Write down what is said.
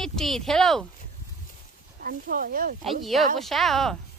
Chỉ thế đâu. Ăn thôi. Anh gì ơi, có sao?